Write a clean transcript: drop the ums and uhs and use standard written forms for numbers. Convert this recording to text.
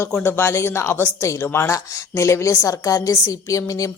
കൊണ്ട് വലയുന്ന അവസ്ഥയിലുമാണ്. നിലവിലെ സർക്കാരിന്റെ CPM-ന്റെയും.